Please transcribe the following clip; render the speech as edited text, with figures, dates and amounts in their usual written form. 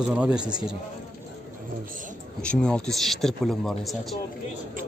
Olib bersangiz kerak. 3600 shtir pulim bor desachi.